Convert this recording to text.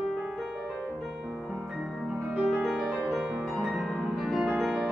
(no speech)